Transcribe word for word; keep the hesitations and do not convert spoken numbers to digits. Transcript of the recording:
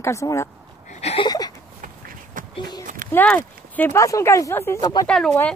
Caleçon là. Non, c'est pas son caleçon, c'est son pantalon, hein.